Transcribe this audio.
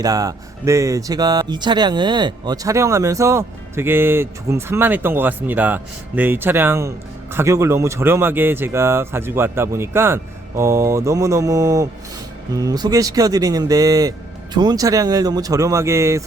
네, 제가 이 차량을 촬영하면서 되게 조금 산만했던 것 같습니다. 네, 이 차량 가격을 너무 저렴하게 제가 가지고 왔다 보니까 너무너무 소개시켜 드리는데 좋은 차량을 너무 저렴하게.